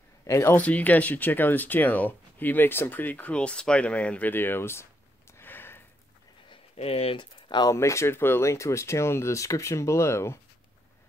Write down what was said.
And also, you guys should check out his channel. He makes some pretty cool Spider-Man videos. And I'll make sure to put a link to his channel in the description below.